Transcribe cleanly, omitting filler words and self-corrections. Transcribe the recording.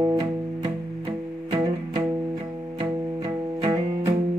(no speech)